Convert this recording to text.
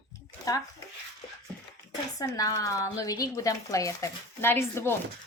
Так. Це все на Новий рік будемо клеїти. На Різдво.